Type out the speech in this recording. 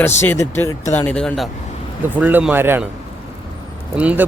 Crush ചെയ്തിട്ട് ഇട്ടതാണ്. ഇത് കണ്ട, ഇത് ഫുള്ള് മരമാണ്. എന്ത്.